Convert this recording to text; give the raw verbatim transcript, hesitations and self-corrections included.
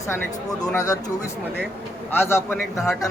किसान expo दोन हजार चोवीसमध्ये आज आपण एक दहा टन.